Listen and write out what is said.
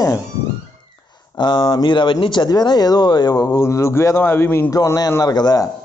మీరు అవన్నీ చదివారా? ఏదో ఋగ్వేదం అవి మీ ఇంట్లో ఉన్నాయన్నారు కదా.